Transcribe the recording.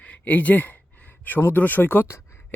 এই যে সমুদ্র সৈকত।